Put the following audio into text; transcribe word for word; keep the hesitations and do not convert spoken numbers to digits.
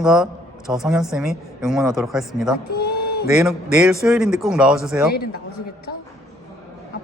저 성현쌤이 응원하도록 하겠습니다. 내일은 내일 수요일인데 꼭 나와주세요. 내일은 나오시겠죠?